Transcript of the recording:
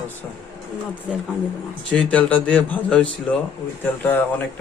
আচ্ছা। তেল খাওয়া যাবে না। যেই তেলটা দিয়ে ভাজা হয়েছিল ওই তেলটা অনেকটা।